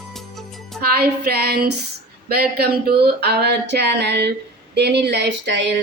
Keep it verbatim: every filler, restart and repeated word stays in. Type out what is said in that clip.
Hi friends, welcome to our channel Deni Lifestyle.